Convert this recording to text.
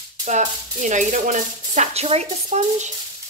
But, you know, you don't want to saturate the sponge.